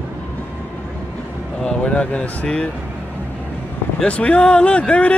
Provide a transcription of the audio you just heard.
We're not gonna see it. Yes, we are. Look, there it